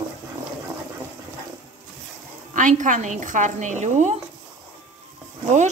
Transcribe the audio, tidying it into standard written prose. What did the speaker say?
Այնքան ենք խառնելու, որ